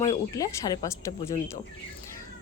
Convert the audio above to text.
উঠলে 5:30 পর্যন্ত।